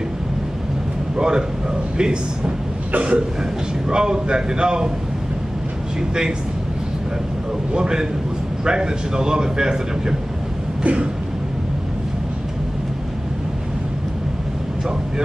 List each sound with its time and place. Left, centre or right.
1.1 s a man's voice: right
3.0 s a sound: right
3.9 s speech: right
5.9 s speech: right
7.7 s speech: right